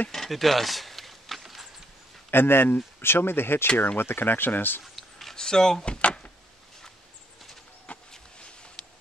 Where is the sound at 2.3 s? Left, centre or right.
Left.